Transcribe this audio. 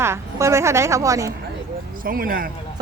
เปิดไปเท่าไดคะพ่อนี่ 25,000